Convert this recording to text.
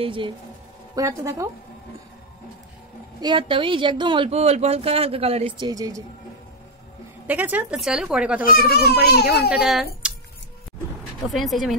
এই যে ওই হাতটা দেখাও, এই হাতটা, ওই যে একদম অল্প অল্প হালকা হালকা কালার এসছে, এই যে এই যে দেখেছো তো। চলো পরে কথা বলছি, একটু ঘুম পাড়িয়ে নি কেমন, টাটা। তো ফ্রেন্ডস এই যে।